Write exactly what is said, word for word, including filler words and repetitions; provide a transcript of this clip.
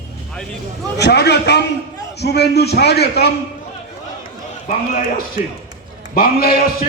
স্বাগতম শুভেন্দু, স্বাগতম। বাংলায় আসছে, বাংলায় আসছে।